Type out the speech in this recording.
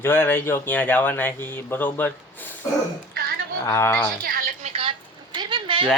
જોયા રહીજો ક્યાં જવાના છે, બરોબર? હા. की हालत में कहा, फिर भी मैं।